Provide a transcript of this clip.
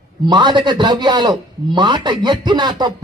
మాదక ద్రవ్యాలు మాట ఎత్తినా తప్పు.